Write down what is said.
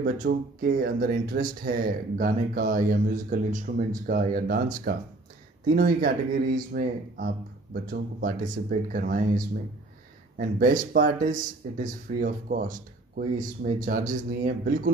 बच्चों के अंदर इंटरेस्ट है गाने का या म्यूज़िकल इंस्ट्रूमेंट्स का या डांस का, तीनों ही कैटेगरीज में आप बच्चों को पार्टिसिपेट करवाएं इसमें। And best part is it is free of cost, कोई इसमें चार्जेस नहीं है, बिल्कुल।